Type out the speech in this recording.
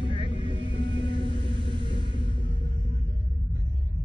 (no speech)